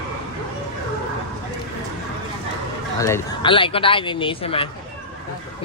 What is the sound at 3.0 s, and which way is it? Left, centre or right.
Speech, centre.